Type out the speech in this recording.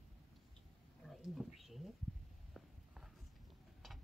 Ay, bir şey.